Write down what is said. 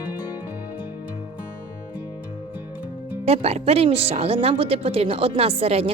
Тепер перемішали, нам буде потрібна одна середня